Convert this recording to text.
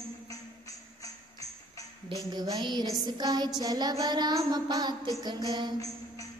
Dengue virus காய்ச்சல வராம பாத்துக்கங்க.